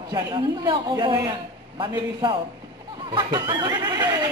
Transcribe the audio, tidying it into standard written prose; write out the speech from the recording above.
Yan na. Yan Nako po. na yan. Manirisa, oh.